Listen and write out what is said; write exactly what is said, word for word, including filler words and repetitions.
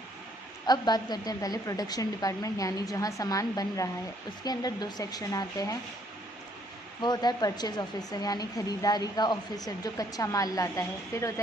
अब बात करते हैं पहले प्रोडक्शन डिपार्टमेंट, यानी जहां सामान बन रहा है। उसके अंदर दो सेक्शन आते हैं। वो होता है परचेज ऑफिसर, यानी ख़रीदारी का ऑफिसर जो कच्चा माल लाता है। फिर होता है।